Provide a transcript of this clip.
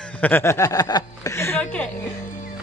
Yo creo que.